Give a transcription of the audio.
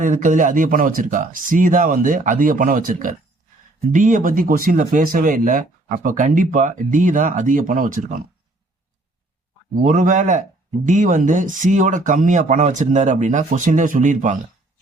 இருக்கிறதுல அதிக பணம் வச்சிருக்கா? சி தான் வந்து அதிக பணம் வச்சிருக்காரு. டியை பத்தி கொஸ்டின்ல பேசவே இல்லை. அப்ப கண்டிப்பா டி தான் அதிக பணம் வச்சிருக்கணும். ஒருவேளை டி வந்து சியோட கம்மியா பணம் வச்சிருந்தாரு அப்படின்னா கொஸ்டின்லேயே சொல்லியிருப்பாங்க.